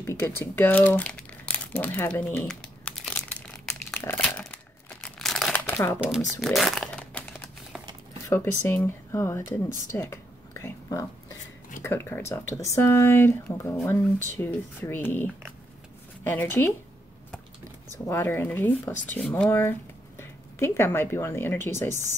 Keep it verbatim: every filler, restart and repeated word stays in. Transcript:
Be good to go. Won't have any uh, problems with focusing. Oh, that didn't stick. Okay, well, code cards off to the side. We'll go one, two, three, energy. It's water energy plus two more. I think that might be one of the energies I